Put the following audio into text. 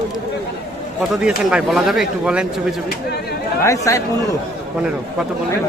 কত দিয়েছেন ভাই, বলা যাবে? একটু বলেন চুপি চুপি। ভাই চাই 15। 15। কত বললেন?